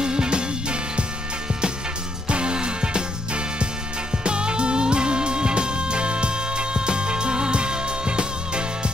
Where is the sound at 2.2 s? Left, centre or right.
Right.